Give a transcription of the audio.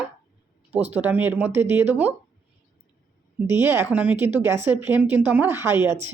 পোস্তটা আমি এর মধ্যে দিয়ে দেবো। দিয়ে এখন আমি কিন্তু গ্যাসের ফ্লেম কিন্তু আমার হাই আছে।